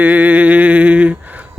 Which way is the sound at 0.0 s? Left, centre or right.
Right.